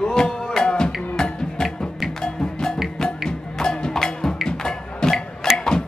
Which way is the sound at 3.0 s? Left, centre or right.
Centre.